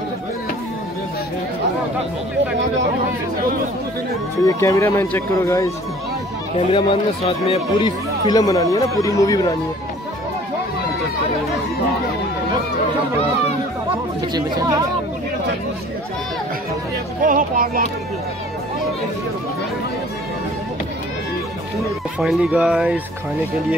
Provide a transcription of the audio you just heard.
तो ये cameraman check करो गाइस, कैमरामैन ने साथ में पूरी फिल्म बनानी है ना, पूरी मूवी बनानी है। बच्चे बच्चे। फाइनली गाइस खाने के लिए।